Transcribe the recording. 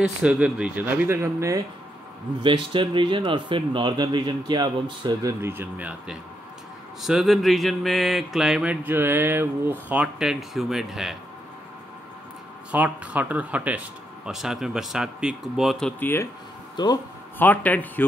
Southern reason, अभी तक हमने वेस्टर्न रीजन और फिर नॉर्दर्न रीजन किया, अब हम सदर्न रीजन में आते हैं। सदर्न रीजन में क्लाइमेट जो है वो hot and humid है, hot, hotter, hottest, और साथ में बरसात भी बहुत होती है, तो हॉट एंड।